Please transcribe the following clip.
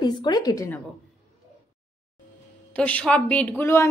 Piece করে কেটে নেব। তো সব বিটগুলো আমি